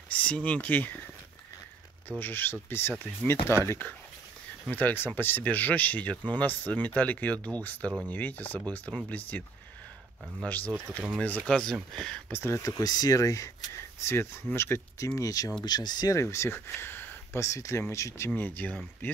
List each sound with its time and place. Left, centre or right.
0.1 s speech: centre
2.0 s speech: left
4.6 s speech: left
10.4 s speech: left
11.4 s speech: centre
12.3 s speech: left
12.6 s speech: left
14.0 s speech: left
15.6 s speech: left
16.1 s speech: left
17.4 s speech: left